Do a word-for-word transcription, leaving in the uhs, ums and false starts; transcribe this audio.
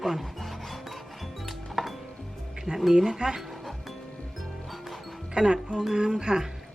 ก่อน ขนาดนี้นะคะ ขนาดพองามค่ะ